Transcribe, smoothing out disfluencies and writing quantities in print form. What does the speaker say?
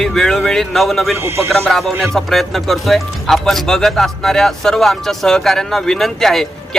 वेळोवेळी नवनवीन उपक्रम राबवण्याचा प्रयत्न करतोय. आपण बघत असणाऱ्या सर्व आमच्या सहकाऱ्यांना विनंती आहे की.